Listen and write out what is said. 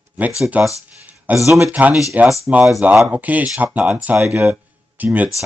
Wechselt das. Also somit kann ich erstmal sagen, okay, ich habe eine Anzeige, die mir